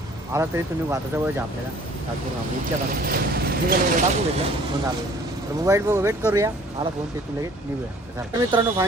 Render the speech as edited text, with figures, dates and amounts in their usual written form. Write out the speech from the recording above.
आला तरी तुम्ही आता जवळच आहे आपल्याला. तात्पुरून आपण इतक्यात आलो, निघालो, टाकू घेतलं, मग आलो. तर मोबाईल वेट करूया, आला फोन, तिथून लगेच निघूया. तर चला. तर मित्रांनो.